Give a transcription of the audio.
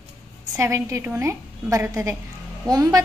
72ನೇ ಬರುತ್ತದೆ. 9.